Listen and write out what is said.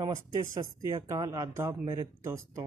नमस्ते, सत श्री अकाल, आदाब मेरे दोस्तों।